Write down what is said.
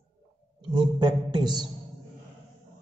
Practice.